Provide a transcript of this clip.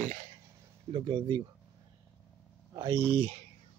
Lo que os digo. Hay.